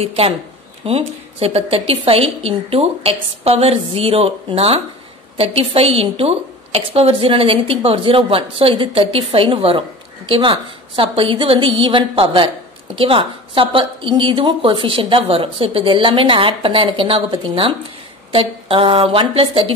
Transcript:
சொல்லியிருக்கேன். ஸோ இப்போ 35 into X power ஜீரோனா 35 into X power zero anything power zero one. So இது 35னு வரும், ஓகேவா? ஸோ அப்போ இது வந்து ஈவன் பவர், ஓகேவா? ஸோ அப்போ இங்கே இதுவும் கோஎஃபிஷியன்ட் தான் வரும். ஸோ இப்போ இது எல்லாமே நான் ஆட் பண்ணால் எனக்கு என்ன ஆகும் பார்த்தீங்கன்னா 1 plus 35.